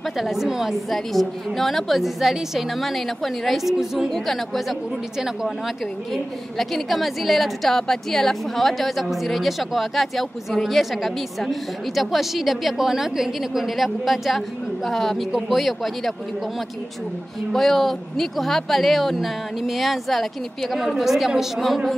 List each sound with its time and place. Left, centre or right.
0.2 s a woman's voice: centre
0.8 s a woman's voice: centre
6.6 s a woman's voice: centre
17.5 s a woman's voice: centre